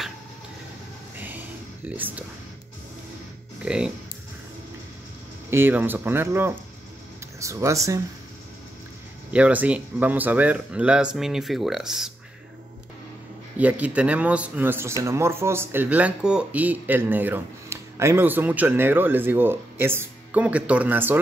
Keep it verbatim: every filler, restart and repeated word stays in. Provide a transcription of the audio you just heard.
Listo. Ok. Y vamos a ponerlo en su base. Y ahora sí, vamos a ver las minifiguras. Y aquí tenemos nuestros xenomorfos, el blanco y el negro. A mí me gustó mucho el negro, les digo, es como que tornasol.